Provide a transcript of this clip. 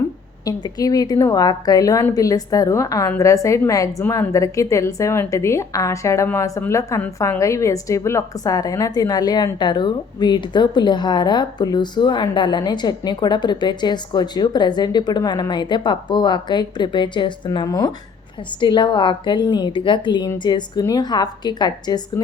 ఇంతకీ వీటిని వాక్కాయలు అని పిలుస్తారు. ఆంధ్ర సైడ్ మ్యాక్సిమం అందరికీ తెలిసే ఉంటుంది. ఆషాఢ మాసంలో కన్ఫామ్గా ఈ వెజిటేబుల్ ఒక్కసారైనా తినాలి అంటారు. వీటితో పులిహార, పులుసు అండ్ అలానే చట్నీ కూడా ప్రిపేర్ చేసుకోవచ్చు. ప్రజెంట్ ఇప్పుడు మనమైతే పప్పు వాక్కాయ ప్రిపేర్ చేస్తున్నాము. ఫస్ట్ ఇలా వాక్కాయలు నీట్గా క్లీన్ చేసుకుని హాఫ్కి కట్ చేసుకుని.